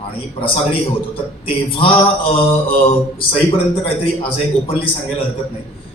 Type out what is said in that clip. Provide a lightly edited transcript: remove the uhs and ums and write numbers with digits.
आणि प्रसादनी हे होतो. तर तेव्हा सईपर्यंत काहीतरी आज हे ओपनली सांगायला हरकत नाही.